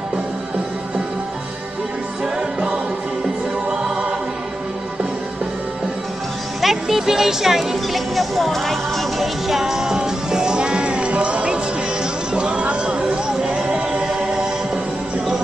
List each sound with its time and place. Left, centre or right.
6.6 s speech: centre
9.5 s music: centre; by 13.0 s right
13.0 s a sound: centre
14.0 s choir: centre